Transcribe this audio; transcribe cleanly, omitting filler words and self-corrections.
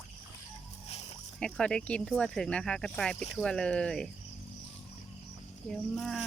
ให้เขาได้กินทั่วถึงนะคะ กระจายไปทั่วเลย เยอะมา